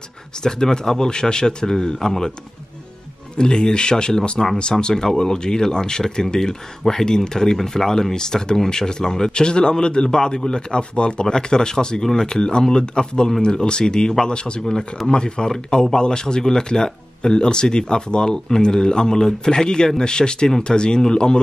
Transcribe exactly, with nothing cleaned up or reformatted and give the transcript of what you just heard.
استخدمت ابل شاشة ال AMOLED، اللي هي الشاشة اللي مصنوعة من سامسونج أو إل جي. للآن الشركتين ديل وحيدين تقريبا في العالم يستخدمون شاشة ال AMOLED. شاشة ال AMOLED البعض يقول لك أفضل، طبعا أكثر أشخاص يقولون لك ال AMOLED أفضل من ال LCD، وبعض الأشخاص يقول لك ما في فرق، أو بعض الأشخاص يقول لك لا، ال LCD أفضل من ال AMOLED. في الحقيقة ان الشاشتين ممتازين، وال AMOLED.